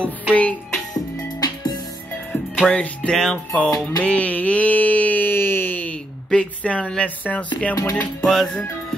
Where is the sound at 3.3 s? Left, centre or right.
Left.